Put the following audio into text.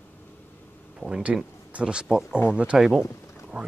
Pointing to the spot on the table.